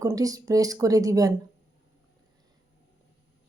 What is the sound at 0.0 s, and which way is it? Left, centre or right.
A woman's voice, centre.